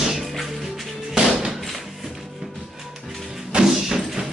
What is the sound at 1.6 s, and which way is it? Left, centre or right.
Music, centre.